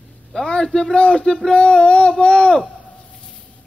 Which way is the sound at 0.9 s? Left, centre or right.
Left.